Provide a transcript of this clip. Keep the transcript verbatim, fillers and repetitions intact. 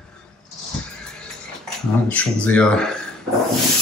Ja, ist schon sehr.